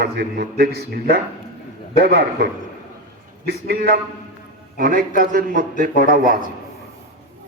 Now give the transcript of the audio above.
কাজের মধ্যে বিসমিল্লাহ ব্যবহার করবে। বিসমিল্লাহ অনেক কাজের মধ্যে পড়া ওয়াজিব।